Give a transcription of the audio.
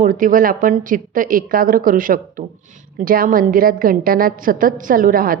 मूर्तीवर आपण चित्त एकाग्र करू शकतो. ज्या मंदिरात घंटानाद सतत चालू राहतो.